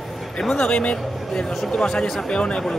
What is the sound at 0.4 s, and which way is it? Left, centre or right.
Speech, centre.